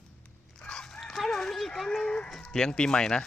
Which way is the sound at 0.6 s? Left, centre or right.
Centre.